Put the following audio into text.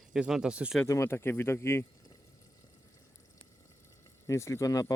Jest fantastycznie, tu ma takie widoki. Nic tylko na